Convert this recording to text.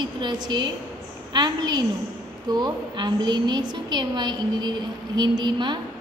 ચિત્ર છે આંબલીનું. તો આંબલીને શું કહેવાય હિન્દીમાં?